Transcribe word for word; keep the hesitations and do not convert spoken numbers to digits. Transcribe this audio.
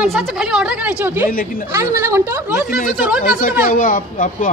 माणसाचं खाली ऑर्डर करायची होती. नहीं, लेकिन आज मला म्हणतो रोज नाचतो, लेकिन ऐसा ऐसा रोज नाचतो. क्या हुआ आप, आपको?